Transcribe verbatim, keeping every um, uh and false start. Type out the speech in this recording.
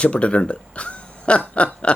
ആവശ്യപ്പെട്ടിട്ടുണ്ട്.